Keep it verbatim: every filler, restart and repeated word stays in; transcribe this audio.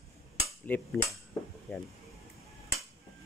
Lip niya. Yan.